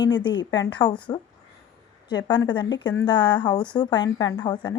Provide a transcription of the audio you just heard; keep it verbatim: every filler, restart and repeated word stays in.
ఇది pent house. చెప్పాను కదండి, కింద హౌస్ పైన పెంట్ హౌస్ అని.